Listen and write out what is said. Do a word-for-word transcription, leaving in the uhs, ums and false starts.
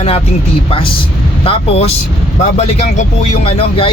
Nating tipas. Tapos, babalikan ko po yung ano, guys.